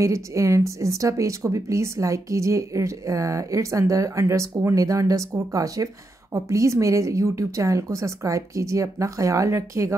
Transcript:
मेरे Insta page को भी प्लीज़ लाइक कीजिए, it's _nida_kashif, और प्लीज़ मेरे यूट्यूब चैनल को सब्सक्राइब कीजिए। अपना ख्याल रखिएगा।